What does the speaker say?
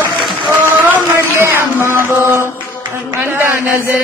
ओ मड़िये अम्मा वो। अंडा नजर।